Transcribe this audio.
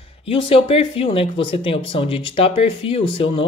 E o seu perfil, né, que você tem a opção de editar perfil, seu nome.